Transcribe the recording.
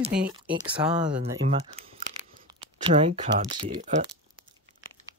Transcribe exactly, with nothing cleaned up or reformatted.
The X Rs in my trade cards here. Uh,